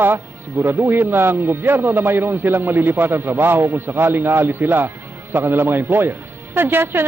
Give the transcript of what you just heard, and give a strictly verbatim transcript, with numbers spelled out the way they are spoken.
Siguraduhin ng gobyerno na mayroon silang malilipatan trabaho kung sakaling aalis sila sa kanilang mga employers. Suggestion.